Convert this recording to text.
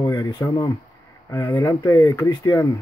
De Arizona. Adelante, Cristian.